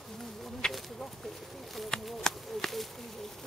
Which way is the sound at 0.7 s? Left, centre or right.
Centre.